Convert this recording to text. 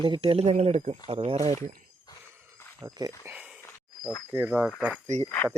കിട്ടിയാലും ഞങ്ങളെടുക്കും, അത് വേറെ കാര്യം. ഓക്കെ ഓക്കെ, ഇതാ കത്തി കത്തി.